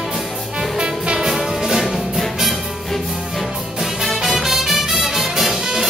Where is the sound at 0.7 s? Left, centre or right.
Centre.